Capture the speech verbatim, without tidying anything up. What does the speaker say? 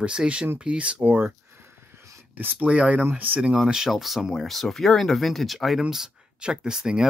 Conversation piece or display item sitting on a shelf somewhere. So if you're into vintage items, check this thing out.